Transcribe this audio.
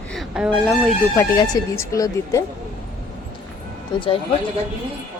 আমি বললাম ওই দুপাটি গাছে বীজগুলো দিতে। তো যাই হোক।